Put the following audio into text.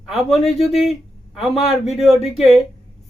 আপনি যদি আমার ভিডিওটিকে